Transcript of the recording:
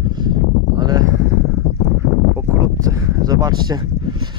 Ale pokrótce zobaczcie.